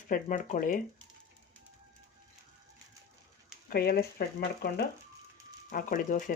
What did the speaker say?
Spread ಮಾಡ್ಕೊಳ್ಳಿ. ಕೈಯಲ್ಲೇ spread ಮಾಡಿಕೊಂಡು ಹಾಕ್ಕೊಳ್ಳಿ ದೋಸೆ.